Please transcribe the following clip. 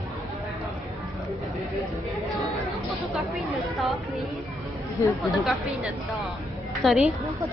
No photography in the store, please. No photography in the store. Sorry?